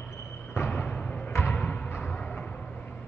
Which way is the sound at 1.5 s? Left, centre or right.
Left.